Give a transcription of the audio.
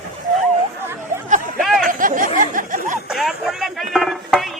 ஏய், என் புள்ள கல்யாணத்துக்கு.